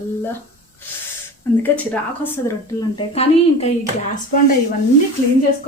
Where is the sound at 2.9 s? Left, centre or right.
Left.